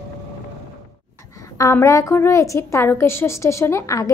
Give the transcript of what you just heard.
আমরা এখন রয়েছি তারকেশ্বর স্টেশনে। আগে।